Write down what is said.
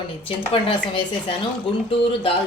చింతపండు రసం వేసేసాను. గుంటూరు దాల్.